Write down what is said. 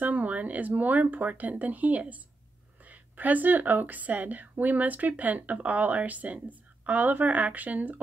Someone is more important than he is. President Oaks said we must repent of all our sins, all of our actions.